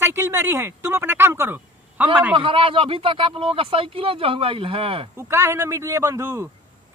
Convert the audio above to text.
Cycle मेरी है, तुम अपना काम करो, हम बनाएंगे। महाराज अभी तक आप लोगों का साइकिल जहुआइल है। वो का है ना मीडिया बंधु।